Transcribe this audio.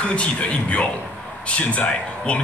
科技的应用。现在我们。